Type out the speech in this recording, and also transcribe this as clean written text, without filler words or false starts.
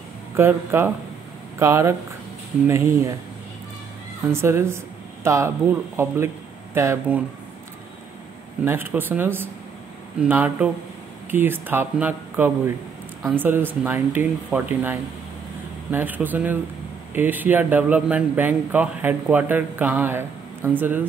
कर का कारक नहीं है? Answer is Tabur oblique Tabun. Next question is NATO की स्थापना कब हुई? Answer is 1949। Next question is Asia Development Bank का हेडक्वार्टर कहाँ है? Answer is